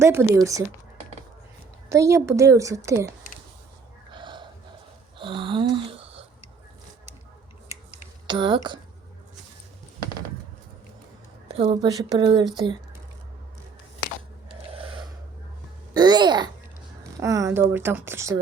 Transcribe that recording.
Дай подивитися. Та я подивлюся, ти. Ага. Так. Треба перше перевірити. А, добре, там включити.